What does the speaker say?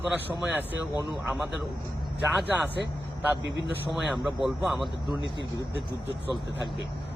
করার সময় আছে, আমাদের যা যা আছে তা বিভিন্ন সময় আমরা বলবো। আমাদের দুর্নীতির বিরুদ্ধে যুদ্ধ চলতে থাকবে।